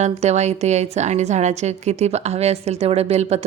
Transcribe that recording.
तेव्हा इथे यायचं आणि झाडाचे किती हवे असतील तेवढे बेलपत्र.